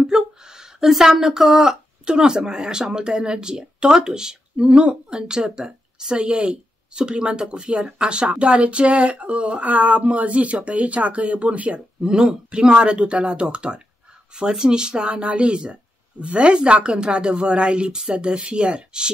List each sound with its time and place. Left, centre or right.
0.0 s a sound: centre
2.0 s a woman's voice: centre; by 11.8 s right
12.0 s a woman's voice: centre
14.3 s a woman's voice: centre